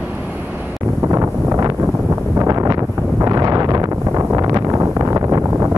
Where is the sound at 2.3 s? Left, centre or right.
Right.